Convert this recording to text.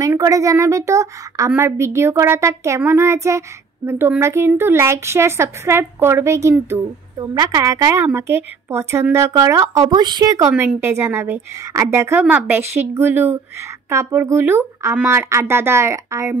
Comment করে জানাবে তো আমার ভিডিও করাটা কেমন হয়েছে। তোমরা কিন্তু like share subscribe করবে কিন্তু। তোমরা কারা কারা আমাকে পছন্দ করো অবশ্যই কমেন্টে জানাবে। আর দেখো মা, বেডশিটগুলো, কাপড়গুলো আমার আর দাদার আর।